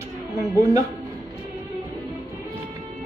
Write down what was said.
Mangguna.